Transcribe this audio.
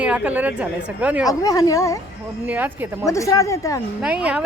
निळा कलरच झालाय सगळं निळा. अगं हा निळा आहे. हो, निळाच की आता. मग दुसरा येतोय आम्ही. नाही, या.